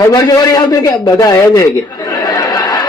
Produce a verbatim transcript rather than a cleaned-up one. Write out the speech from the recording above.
ખબર છે વળી આવતું કે બધા એ છે કે.